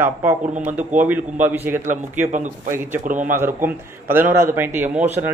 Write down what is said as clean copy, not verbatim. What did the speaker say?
அப்பா குடும்பம் வந்து கோவில் கும்பாபிஷேகத்தில் முக்கிய பங்கு வகித்த குடும்பமாக இருக்கும். 11வது பாயிண்ட் எமோஷனல்.